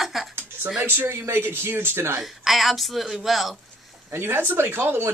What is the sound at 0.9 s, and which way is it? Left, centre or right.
Speech, right.